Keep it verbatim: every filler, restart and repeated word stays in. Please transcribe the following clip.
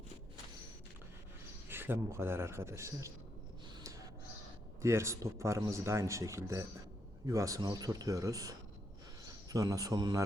İşlem bu kadar arkadaşlar. Diğer stop farımızı da aynı şekilde yuvasına oturtuyoruz. Sonra somunlar.